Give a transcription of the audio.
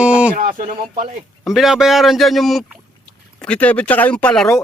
Piraso naman pala eh. Ang binabayaran dyan yung kitebe tsaka yung palaro.